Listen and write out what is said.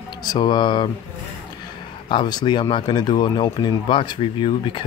So obviously I'm not going to do an opening box review because